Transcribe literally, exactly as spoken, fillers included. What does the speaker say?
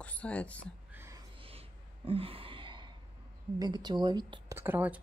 Кусается. Бегать его ловить тут под кровать.